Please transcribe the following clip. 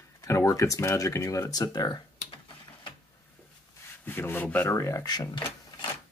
Kind of work its magic and you let it sit there. You get a little better reaction.